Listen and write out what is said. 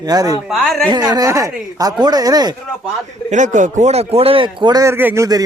யாரு? கூட என்ன கூடவே இருக்க எங்களுக்கு தெரியும்.